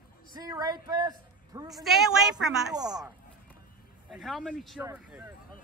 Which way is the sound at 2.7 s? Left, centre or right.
Centre.